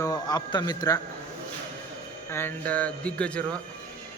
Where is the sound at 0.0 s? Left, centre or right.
Centre.